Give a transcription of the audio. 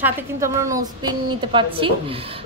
সাথে কিন্তু আমরা নোজপিন নিতে পারছি।